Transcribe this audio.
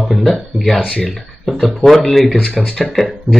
In the gas yield. If the poorly it is constructed,